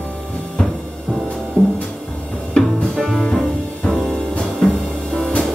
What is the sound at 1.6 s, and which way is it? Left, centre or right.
Music, left.